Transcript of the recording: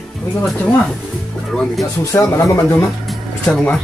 Kobi 500. Songsa man·ama man·jama? 500.